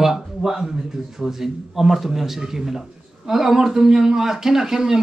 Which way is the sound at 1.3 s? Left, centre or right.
Centre.